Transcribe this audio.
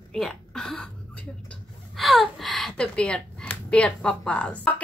Yeah, beard. The beard papas.